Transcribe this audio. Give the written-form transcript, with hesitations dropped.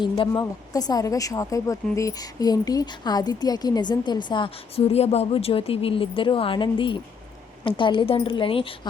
ఇందమ్మ ఒక్కసారిగా షాక్ అయిపోతుంది. ఏంటి, ఆదిత్యకి నిజం తెలుసా? సూర్యబాబు జ్యోతి వీళ్ళిద్దరూ ఆనంది తల్లిదండ్రులని.